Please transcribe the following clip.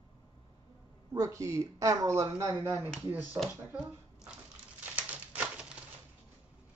Rookie Emerald out of 99, Nikita Soshnikov.